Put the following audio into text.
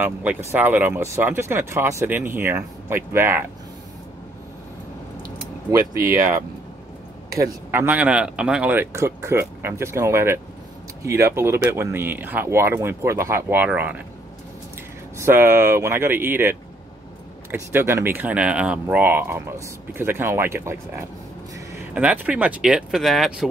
Like a salad almost. So I'm just going to toss it in here like that with the, because I'm not gonna let it cook. I'm just gonna let it heat up a little bit when we pour the hot water on it. So when I go to eat it, it's still gonna be kind of raw almost, because I kind of like it like that. And that's pretty much it for that. So.